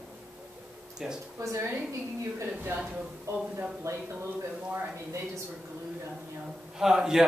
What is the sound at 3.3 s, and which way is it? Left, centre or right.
Speech, right.